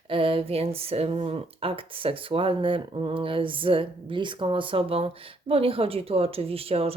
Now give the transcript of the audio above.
Więc akt seksualny z bliską osobą, bo nie chodzi tu oczywiście o